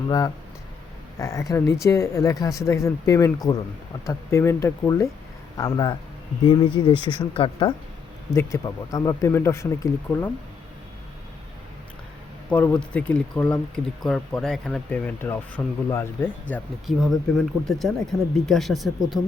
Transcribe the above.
আমরা এখানে নিচে লেখা আছে দেখেছেন পেমেন্ট করুন, অর্থাৎ পেমেন্টটা করলে আমরা বিএমইটি রেজিস্ট্রেশন কার্ডটা দেখতে পাবো। তো আমরা পেমেন্ট অপশানে ক্লিক করলাম, পরবর্তীতে ক্লিক করলাম। ক্লিক করার পরে এখানে পেমেন্টের অপশনগুলো আসবে যে আপনি কিভাবে পেমেন্ট করতে চান। এখানে বিকাশ আছে প্রথমে।